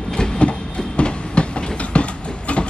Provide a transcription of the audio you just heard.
(no speech)